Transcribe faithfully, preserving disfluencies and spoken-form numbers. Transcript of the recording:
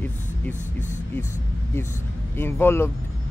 Is, is, is, is, is involved.